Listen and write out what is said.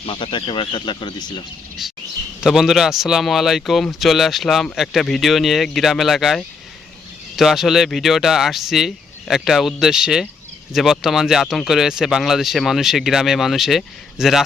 মাথাটা একেবারে তেতলা করে দিছিল। তো বন্ধুরা আসসালামু আলাইকুম, চলে আসলাম একটা ভিডিও নিয়ে গ্রাম এলাকায়। তো আসলে ভিডিওটা আসছি একটা উদ্দেশ্যে, যে বর্তমান যে আতঙ্ক রয়েছে বাংলাদেশে মানুষে, গ্রামে মানুষে, যে।